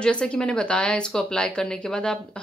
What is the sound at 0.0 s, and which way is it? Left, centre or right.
Speech, left.